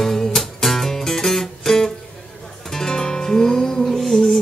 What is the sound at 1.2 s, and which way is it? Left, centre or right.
Music, centre.